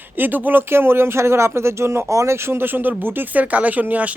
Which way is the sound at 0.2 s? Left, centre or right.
Right.